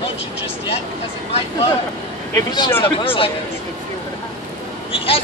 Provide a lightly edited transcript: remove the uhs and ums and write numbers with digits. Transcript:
Just yet, because it might blow. If you showed up earlier, you could see what happened. We can.